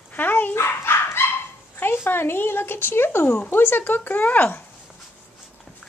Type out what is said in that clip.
Hi. Hi, honey. Look at you. Who's a good girl?